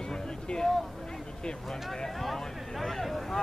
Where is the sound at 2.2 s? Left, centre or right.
Centre.